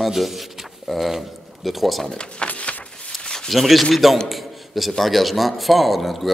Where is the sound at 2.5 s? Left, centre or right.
Left.